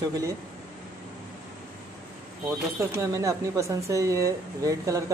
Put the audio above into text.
के लिए। और दोस्तों इसमें मैंने अपनी पसंद से ये रेड कलर का।